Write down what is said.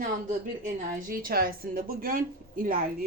İnandığı bir enerji içerisinde bugün ilerliyor.